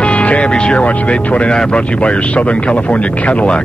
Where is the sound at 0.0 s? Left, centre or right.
Left.